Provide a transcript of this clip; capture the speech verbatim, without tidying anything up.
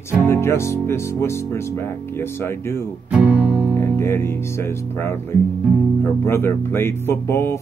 And the justice whispers back, yes, I do. And Daddy says proudly, her brother played football.